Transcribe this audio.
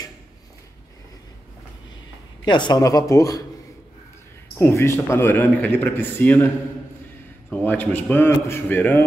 Que é a sauna a vapor, com vista panorâmica ali para a piscina. São ótimos bancos, chuveirão.